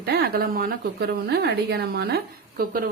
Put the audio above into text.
அகலமான குக்கர் ஒன்று, அடிகனமான குக்கர்.